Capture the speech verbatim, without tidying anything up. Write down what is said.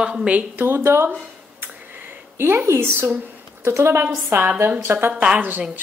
Arrumei tudo. E é isso. Tô toda bagunçada, já tá tarde, gente.